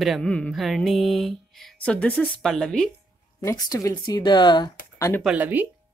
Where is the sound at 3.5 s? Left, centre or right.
Left.